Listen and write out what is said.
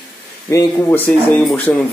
Vem com vocês aí mostrando um